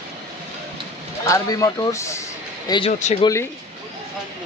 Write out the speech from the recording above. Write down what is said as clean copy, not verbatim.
আরবি মোটরস, এই যে হচ্ছে গলি।